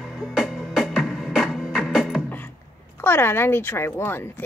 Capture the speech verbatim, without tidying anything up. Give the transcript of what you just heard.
Hold on, I need to try one thing.